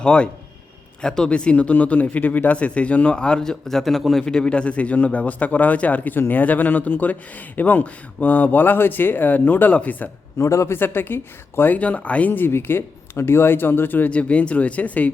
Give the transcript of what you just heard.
হয়, এত বেশি নতুন নতুন এফিডেভিট আসে, সেই জন্য আর যাতে না কোনো এফিডেভিট আসে সেই জন্য ব্যবস্থা করা হয়েছে, আর কিছু নেওয়া যাবে না নতুন করে। এবং বলা হয়েছে নোডাল অফিসারটা কি, কয়েকজন আইনজীবীকে ডিওয়াই চন্দ্রচূড়ের যে বেঞ্চ রয়েছে সেই